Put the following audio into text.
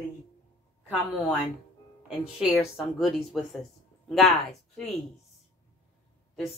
Come on and share some goodies with us. Guys, please. This